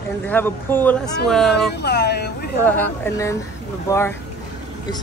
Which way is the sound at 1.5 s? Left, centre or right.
Left.